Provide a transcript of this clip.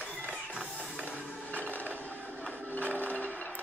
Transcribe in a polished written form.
(no speech)